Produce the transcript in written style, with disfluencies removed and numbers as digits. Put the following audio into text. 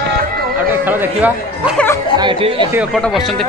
ଆଉ ଟିକେ ଖେଳ ଦେଖିବା। ନା, ଏଠି ଏପଟ ବସିଛନ୍ତି।